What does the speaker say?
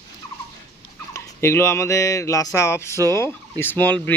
এগুলো আমাদের লাসা অপসো স্মল।